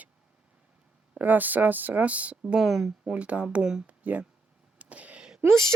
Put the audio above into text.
Раз, раз, раз. Бум. Ульта, бум. Є. Ну що?